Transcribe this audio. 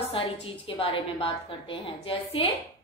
सारी चीज के बारे में बात करते हैं, जैसे।